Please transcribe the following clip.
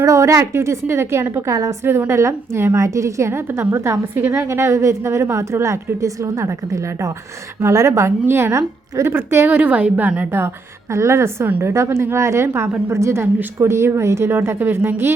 ഇവിടെ ഓരോ ആക്ടിവിറ്റീസിന്റെ ഇതൊക്കെയാണ് ഇപ്പോൾ കാലാവസ്ഥ ഇതുകൊണ്ടെല്ലാം മാറ്റിയിരിക്കുകയാണ്. അപ്പം നമ്മൾ താമസിക്കുന്ന ഇങ്ങനെ വരുന്നവർ മാത്രമുള്ള ആക്ടിവിറ്റീസിലൊന്നും നടക്കുന്നില്ല കേട്ടോ. വളരെ ഭംഗിയാണ്, ഒരു പ്രത്യേക ഒരു വൈബാണ് കേട്ടോ. നല്ല രസമുണ്ട് കേട്ടോ. അപ്പോൾ നിങ്ങളാരെയും പാമ്പൻ ബ്രിഡ്ജ്, ധനുഷ്കോടി ഏരിയയിലോട്ടൊക്കെ വരുന്നെങ്കിൽ.